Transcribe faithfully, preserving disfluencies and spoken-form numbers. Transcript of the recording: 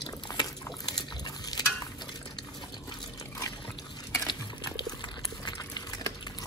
(no speech)